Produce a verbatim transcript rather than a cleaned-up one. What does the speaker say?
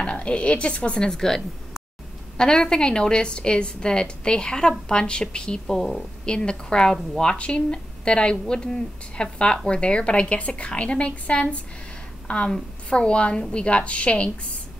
It, it just wasn't as good. Another thing I noticed is that they had a bunch of people in the crowd watching that I wouldn't have thought were there, but I guess it kinda makes sense. Um, for one, we got Shanks.